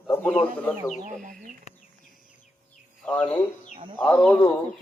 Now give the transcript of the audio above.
డబ్బున్నోడి పిల్లలు చదువుతారు. కానీ ఆ రోజు.